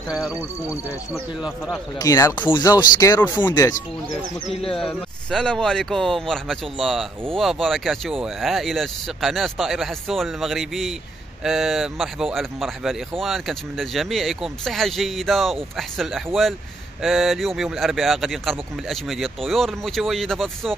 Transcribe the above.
والفوندات ما كاين لا فراخ لا. كاين على القفوزه والشكير والفوندات. الفوندات ما كاين لا. السلام عليكم ورحمة الله وبركاته، عائلة قناة طائر الحسون المغربي. مرحبا وألف مرحبا الاخوان، كنتمنى الجميع يكون بصحة جيدة وفي أحسن الأحوال. اليوم يوم الأربعاء غادي نقربكم من الاثمنه ديال الطيور المتواجدة في هذا السوق.